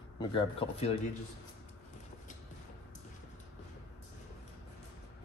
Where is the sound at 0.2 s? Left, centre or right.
Centre.